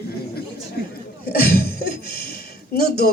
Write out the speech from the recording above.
Ну, добре.